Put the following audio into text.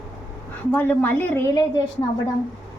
వాళ్ళు మళ్ళీ రియలైజేషన్ అవ్వడం.